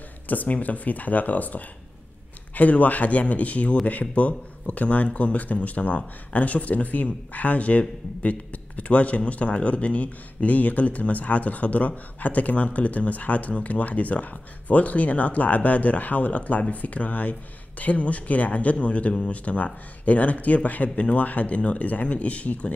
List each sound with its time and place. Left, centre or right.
0.3 s speech: left